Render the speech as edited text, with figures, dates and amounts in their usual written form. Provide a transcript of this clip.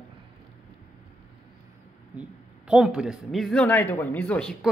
ポンプです。水のないところに水を引っ込